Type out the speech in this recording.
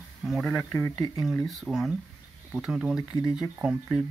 Model activity English 1। প্রথমে তোমাদের কী দিয়েছে? কমপ্লিট।